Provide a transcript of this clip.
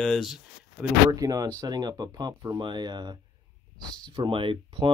I've been working on setting up a pump for my